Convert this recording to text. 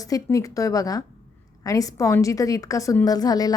व्यवस्थित निघतोय बघा आणि स्पॉन्जी तर इतका सुंदर झालेला.